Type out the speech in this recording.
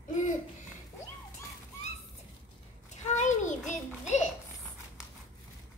You did this? Tiny did this.